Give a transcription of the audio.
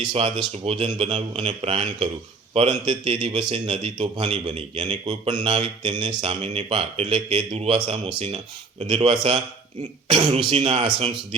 સ્વાદિષ્ટ ભોજન બનાવ્યું અને પ્રયાણ કર્યું. પરંતુ તે દિવસે નદી તોફાની બની ગઈ અને કોઈ પણ નાવિક તેમને સામેને પાર, એટલે કે દુર્વાસા ઋષિના આશ્રમ સુધી.